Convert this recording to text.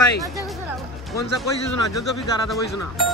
भाई कौन सा, कोई सी सुना, जो जो भी गा रहा था वही सुना।